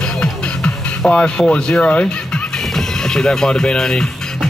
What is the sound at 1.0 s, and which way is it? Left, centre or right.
Speech, centre.